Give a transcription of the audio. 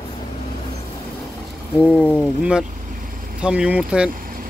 Oo, bunlar tam yumurtaya.